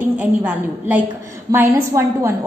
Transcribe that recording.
Any value like -1 to 1.